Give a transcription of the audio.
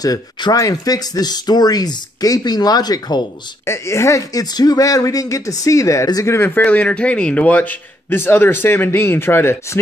To try and fix this story's gaping logic holes. Heck, it's too bad we didn't get to see that, as it could have been fairly entertaining to watch this other Sam and Dean try to sneak